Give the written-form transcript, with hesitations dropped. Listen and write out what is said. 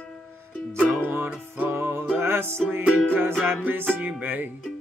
Don't wanna fall asleep 'cause I miss you, babe.